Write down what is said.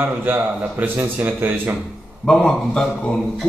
Ya la presencia en esta edición. Vamos a contar con